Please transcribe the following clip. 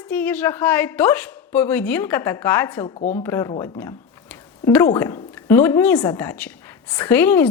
Її жахають, тож поведінка така цілком природня. Друге. Нудні задачі. Схильність.